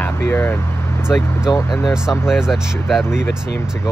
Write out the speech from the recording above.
Happier, and it's like, don't, and there's some players that leave a team to go.